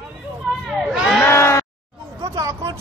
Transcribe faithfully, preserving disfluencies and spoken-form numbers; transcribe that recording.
We will go to our country.